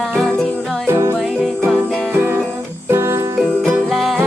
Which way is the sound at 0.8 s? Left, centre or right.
Right.